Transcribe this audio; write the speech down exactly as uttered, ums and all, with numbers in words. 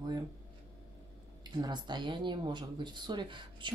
Вы на расстоянии, может быть, в ссоре. Почему?